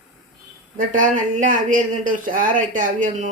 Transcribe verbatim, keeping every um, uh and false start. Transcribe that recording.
എന്നിട്ടാ നല്ല ആവി വരുന്നുണ്ട്, ഉഷാറായിട്ട് ആവി വന്നു.